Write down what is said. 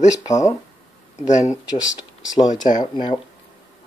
This part then just slides out. Now,